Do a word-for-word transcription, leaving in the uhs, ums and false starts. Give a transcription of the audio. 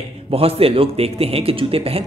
बहुत से लोग देखते हैं कि जूते पहन।